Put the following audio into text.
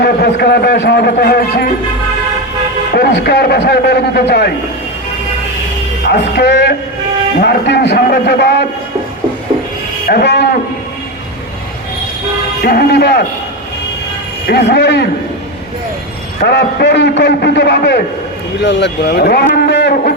Press ক্লাবে সমাবেত হয়েছি। পরিষ্কার ভাষায় বলে দিতে চাই, আজকে মার্কিন সাম্রাজ্যবাদ এবং ইহুদিবাদ, ইসরায়েল, তারা পরিকল্পিতভাবে রবীন্দ্র।